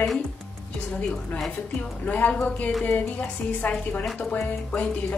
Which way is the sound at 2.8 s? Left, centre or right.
Left.